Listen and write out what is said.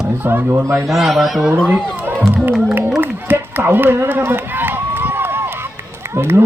หมายสองโยนไปหน้าประตูลูกนี้โอ้โหเช็คเสาเลยนะครับ เป็นลูก